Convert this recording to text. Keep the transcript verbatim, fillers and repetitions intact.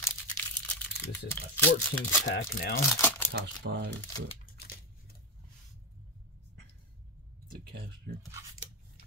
So this is my fourteenth pack now. Cost five, but the caster.